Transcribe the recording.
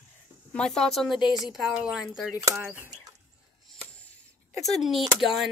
My thoughts on the Daisy Powerline 35. It's a neat gun.